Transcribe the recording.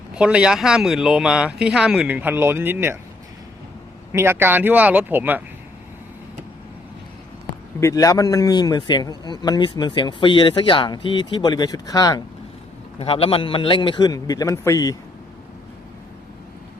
พ้นระยะ 50,000 โลมาที่ 51,000 โลนิดๆเนี่ย มีอาการที่ว่ารถผมอะ บิดแล้วมันมีเหมือนเสียงฟรีอะไรสักอย่างที่บริเวณชุดข้าง นะครับ แล้วมันเร่งไม่ขึ้น บิดแล้วมันฟรี